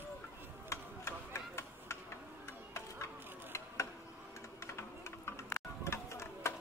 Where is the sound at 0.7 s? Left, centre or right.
Left.